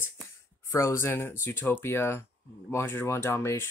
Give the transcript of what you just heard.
Frozen, Zootopia, 101 Dalmatians.